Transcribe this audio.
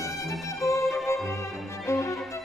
(no speech)